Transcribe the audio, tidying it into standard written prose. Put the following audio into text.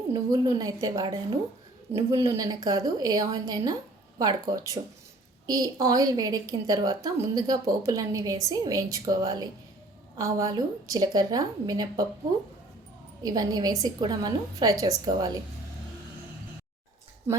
నువ్వుల నూనె అయితే వాడాను. నువ్వుల నూనె కాదు, ఏ ఆయిల్ అయినా వాడుకోవచ్చు. ఈ ఆయిల్ వేడెక్కిన తర్వాత ముందుగా పోపులన్నీ వేసి వేయించుకోవాలి. ఆవాలు, జీలకర్ర, మినప్పప్పు ఇవన్నీ వేసి కూడా మనం ఫ్రై చేసుకోవాలి.